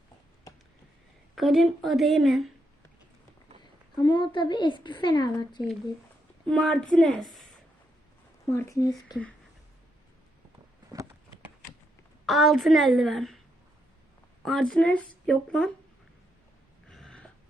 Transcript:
Karim Adeyemi. Ama o tabi eski Fenerbahçe'ydi. Martinez. Martinez kim? Altın eldiven. Martinez yok lan.